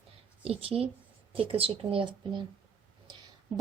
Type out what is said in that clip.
2, 8 şeklinde ýazyp bilýän.